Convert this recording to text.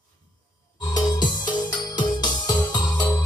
(no speech)